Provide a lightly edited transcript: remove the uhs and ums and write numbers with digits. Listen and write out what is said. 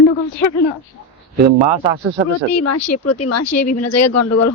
গন্ডগোল করো না। কিন্তু মাছ আসার সাথে সাথে প্রতি মাসে বিভিন্ন জায়গায় গন্ডগোল।